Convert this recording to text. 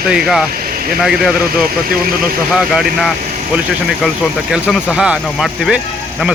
ಈಗ ಏನಾಗಿದೆ ಅದರದ್ದು ಪ್ರತಿಯೊಂದನ್ನು ಸಹ ಗಾಡಿನ ಪೊಲೀಸ್ ಸ್ಟೇಷನ್ಗೆ ಕಳಿಸುವಂಥ ಕೆಲಸನೂ ಸಹ ನಾವು ಮಾಡ್ತೀವಿ. ನಮಸ್ತೆ.